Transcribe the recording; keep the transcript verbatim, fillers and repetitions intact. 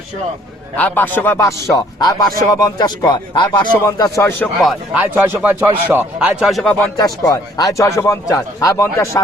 আর পাঁচশো কয় পাঁচশো, আর পাঁচশো কয় পঞ্চাশ কয়, আর পাঁচশো পঞ্চাশ ছয়শো কয়, আর ছয়শো কয় ছয়শো, আর ছয়শো কয় পঞ্চাশ কয়, আর ছয়শো পঞ্চাশ, আর পঞ্চাশ।